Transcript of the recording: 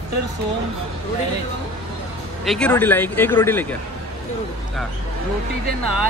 एक ही रोटी ला, एक रोटी लेके आ. हाँ. रोटी ते ना.